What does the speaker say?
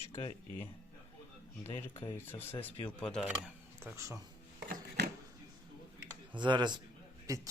І дирка, і це все співпадає. Так що зараз.